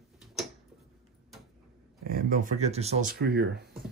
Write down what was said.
And don't forget to install screw here.